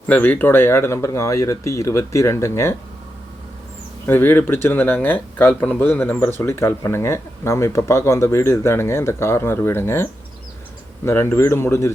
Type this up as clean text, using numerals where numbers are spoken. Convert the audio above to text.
இந்த வீட்டோட ஏடு நம்பருங்க 1022ங்க. இந்த வீடு பிடிச்சிருந்தனாங்க கால் பண்ணும்போது இந்த நம்பரை சொல்லி கால் பண்ணுங்கள். நாம் இப்போ பார்க்க வந்த வீடு இதுதானுங்க. இந்த கார்னர் வீடுங்க. இந்த ரெண்டு வீடு முடிஞ்சிருச்சு.